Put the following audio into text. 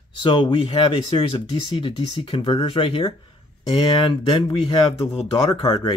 So we have a series of DC to DC converters right here. And then we have the little daughter card right